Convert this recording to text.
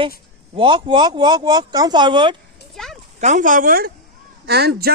Walk, walk, walk, walk. Come forward. Jump. Come forward and jump.